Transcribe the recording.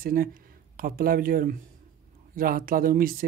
Kapılabiliyorum. Rahatladığımı hissediyorum.